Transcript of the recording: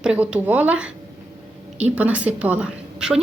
Приготувала і понасипала.